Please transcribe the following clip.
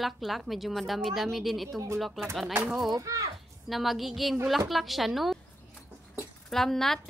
Bulaklak, medyo madami-dami din itong bulaklak and I hope na magiging bulaklak siya, no? Plum natin.